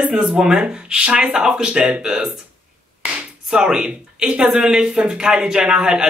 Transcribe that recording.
Businesswoman scheiße aufgestellt bist. Sorry. Ich persönlich finde Kylie Jenner halt